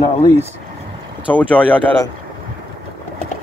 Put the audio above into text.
Not least, I told y'all, y'all gotta.